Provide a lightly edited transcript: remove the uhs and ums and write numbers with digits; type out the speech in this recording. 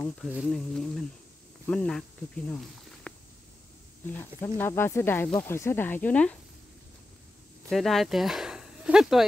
องผืนอย่างนี้มันหนักอยู่พี่น้อง นั่นละ สำหรับว่าเสียดายบ่ ข่อยเสียดายอยู่นะ เสียดายแต่ตัว